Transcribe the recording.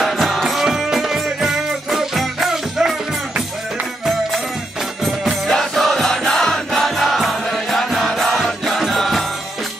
Yasodanandana.